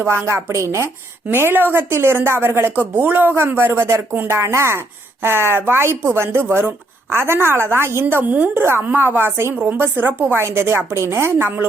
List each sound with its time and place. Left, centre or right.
0.0 s speech: right
1.3 s speech: right
8.0 s a woman's voice: right